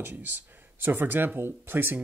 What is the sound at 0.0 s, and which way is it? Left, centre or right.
Speech, right.